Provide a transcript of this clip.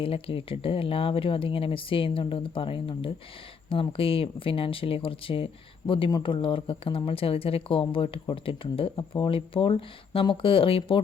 സെയിലൊക്കെ ഇട്ടിട്ട് എല്ലാവരും അതിങ്ങനെ മിസ് ചെയ്യുന്നുണ്ടെന്ന് പറയുന്നുണ്ട്. നമുക്ക് ഈ ഫിനാൻഷ്യലി കുറച്ച് ബുദ്ധിമുട്ടുള്ളവർക്കൊക്കെ നമ്മൾ ചെറിയ ചെറിയ കോംബോ ഇട്ട് കൊടുത്തിട്ടുണ്ട്. അപ്പോൾ ഇപ്പോൾ നമുക്ക് റീപോർട്ട്.